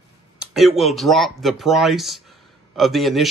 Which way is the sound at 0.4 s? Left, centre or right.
Centre.